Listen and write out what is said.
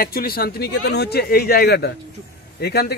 Actually Santiniketan হচ্ছে এই জায়গাটা, এখান থেকে।